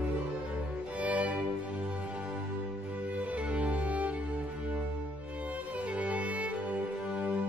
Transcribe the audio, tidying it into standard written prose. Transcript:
(no speech)